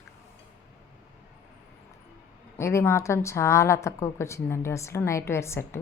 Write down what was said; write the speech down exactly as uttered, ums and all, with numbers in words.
ఇది మాత్రం చాలా తక్కువకి వచ్చిందండి అసలు night wear set.